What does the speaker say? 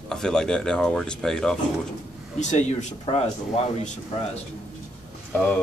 I feel like that hard work is paid off for us. You said you were surprised, but why were you surprised?